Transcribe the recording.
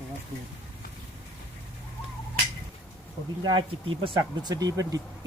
ปริญญากิตติมศักดิ์ดุษฎีบัณฑิต